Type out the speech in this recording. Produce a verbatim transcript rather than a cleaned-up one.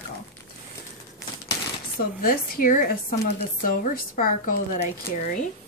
So this here is some of the silver sparkle that I carry.